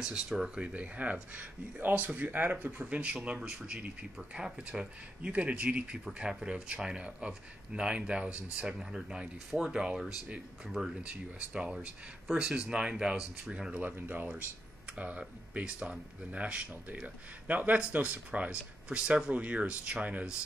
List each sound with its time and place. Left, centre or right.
0.0 s speech: centre